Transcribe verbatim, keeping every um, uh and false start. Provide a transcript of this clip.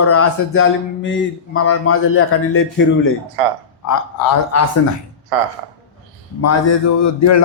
असं झाले, मी मला माझ्या लेखाने लय फिरवले हा असं नाही. हा हा माझे जवळजवळ दीड.